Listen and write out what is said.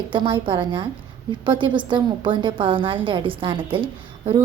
വ്യക്തമായി പറഞ്ഞാൽ ഉൽപ്പത്തി പുസ്തകം 30:14 അടിസ്ഥാനത്തിൽ.